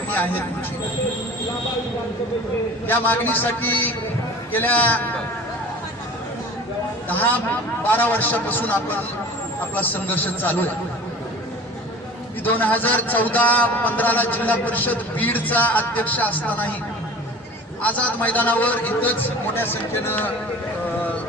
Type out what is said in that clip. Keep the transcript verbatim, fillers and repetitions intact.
आहे तुमची. या मागणीसाठी गेल्या दहा बारा वर्षापासून आपण आपला संघर्ष चालू आहे. मी दोन हजार चौदा पंधराला जिल्हा परिषद बीडचा अध्यक्ष असतानाही आझाद मैदानावर इथंच मोठ्या संख्येनं.